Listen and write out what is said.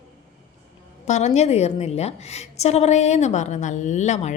പറഞ്ഞു തീർന്നില്ല, ചെറപറേന്ന് പറഞ്ഞ് നല്ല മഴ.